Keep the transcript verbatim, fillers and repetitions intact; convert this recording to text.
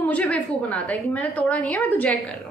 मुझे बेवकूफ़ बनाता है कि मैंने तोड़ा नहीं है, मैं तो जैक कर रहा हूँ।